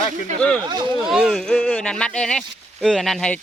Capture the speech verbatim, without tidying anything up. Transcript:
เออเออเออนั่นมัดเอ้ยนี่เออนั่นให้